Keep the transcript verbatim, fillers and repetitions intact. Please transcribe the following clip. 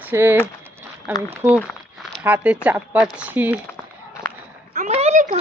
সে আমি খুব হাতে চাপ পাচ্ছি। আমার।